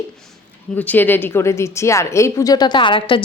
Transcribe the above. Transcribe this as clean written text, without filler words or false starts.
গুছিয়ে রেডি করে দিচ্ছি। আর এই পুজোটাতে আর একটা।